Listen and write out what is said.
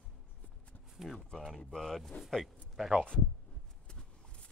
You're funny, bud. Hey, back off.